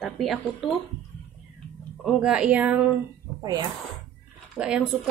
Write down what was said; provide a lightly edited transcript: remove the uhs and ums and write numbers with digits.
Tapi aku tuh nggak yang apa ya, nggak yang suka.